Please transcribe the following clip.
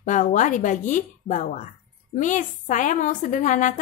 Bawah dibagi bawah. Miss, saya mau sederhanakan.